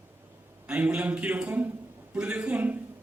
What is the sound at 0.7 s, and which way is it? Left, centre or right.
A man's voice, centre.